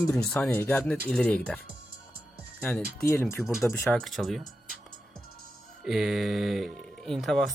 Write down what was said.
11. Saniyeye geldiğinde ileriye gider. Yani diyelim ki burada bir şarkı çalıyor. Int'e.